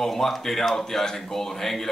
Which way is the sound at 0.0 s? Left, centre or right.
Centre.